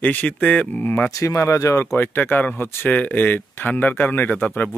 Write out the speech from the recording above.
এই শীতে মাছি মারা যাওয়ার কয়েকটা কারণ হচ্ছে ঠান্ডার কারণে, এটা তো আপনারা।